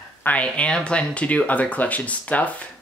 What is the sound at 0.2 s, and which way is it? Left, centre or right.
Speech, left.